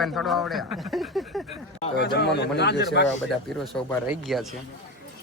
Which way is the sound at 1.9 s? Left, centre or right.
Left.